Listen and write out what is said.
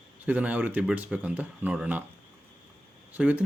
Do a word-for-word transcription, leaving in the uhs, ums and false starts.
So ಇದನ್ನು ಯಾವ ರೀತಿ ಬಿಡಿಸ್ಬೇಕಂತ ನೋಡೋಣ. ಸೊ ಇವತ್ತಿನ.